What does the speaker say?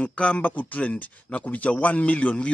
Mũkamba kũtrend na kũvikya 1 million views.